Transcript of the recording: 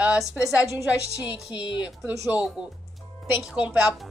Se precisar de um joystick pro jogo, tem que comprar.